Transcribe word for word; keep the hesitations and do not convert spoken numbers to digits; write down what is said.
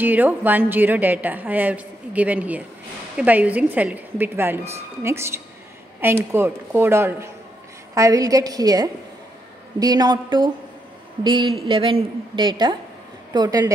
zero one zero data I have given here, okay, by using cell bit values. Next, encode, code all. I will get here D zero to D eleven data, total.